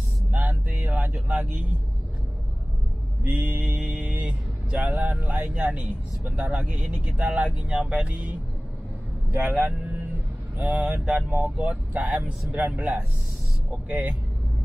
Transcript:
Nanti lanjut lagi di jalan lainnya nih. Sebentar lagi ini kita lagi nyampe di jalan Daan Mogot KM 19. Oke.